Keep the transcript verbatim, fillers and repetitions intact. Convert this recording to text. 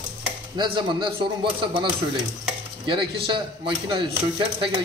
Ne zaman ne sorun varsa bana söyleyin. Gerekirse makineyi söker tekrar.